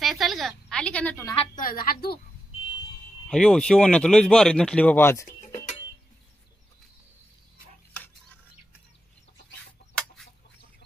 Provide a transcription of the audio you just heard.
ते चल ग, आली का नटून? हात हात धु. अयो शिवण्या तर लयच भारी नटली बाबा आज.